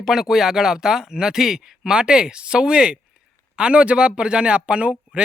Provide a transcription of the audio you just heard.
પણ કોઈ આગળ આવતા નથી. માટે સૌએ આનો જવાબ પ્રજાને આપવાનો.